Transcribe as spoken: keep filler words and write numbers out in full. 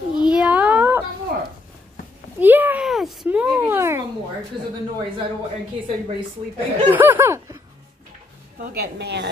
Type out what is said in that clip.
Yup. More. Yes, more. Maybe just one more because of the noise. I don't want, in case anybody's sleeping. They'll get mad.